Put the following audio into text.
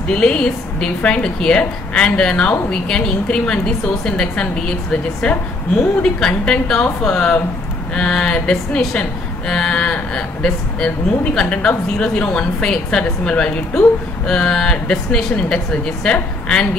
Delay is defined here, and now we can increment the source index and BX register, move the content of destination, move the content of 0015 hexadecimal value to destination index register, and we